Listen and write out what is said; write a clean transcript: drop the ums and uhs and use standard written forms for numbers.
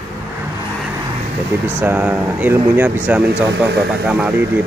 Jadi bisa ilmunya bisa mencontoh Bapak Kamali di